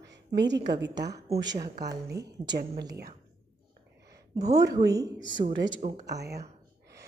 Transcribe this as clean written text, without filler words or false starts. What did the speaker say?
मेरी कविता उषःकाल ने जन्म लिया। भोर हुई, सूरज उग आया।